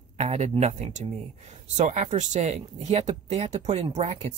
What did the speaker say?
Added nothing to me. So after saying, they had to put in brackets.